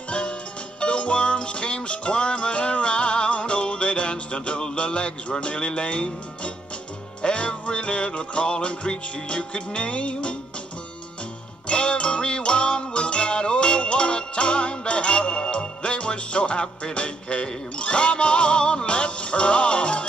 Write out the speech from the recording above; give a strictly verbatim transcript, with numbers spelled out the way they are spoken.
The worms came squirming around. Oh, they danced until their legs were nearly lame. Every little crawling creature you could name. Everyone was glad. Oh, what a time they had. They were so happy they came. Come on, let's crawl.